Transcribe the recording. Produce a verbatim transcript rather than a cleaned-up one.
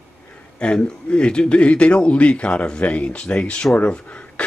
And it, they don't leak out of veins. They sort of